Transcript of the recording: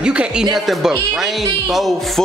You can't eat nothing but rainbow food.